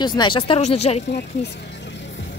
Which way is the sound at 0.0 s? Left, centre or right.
Centre.